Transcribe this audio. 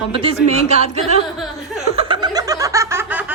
కొంపతీసి మేం కాదు కదా.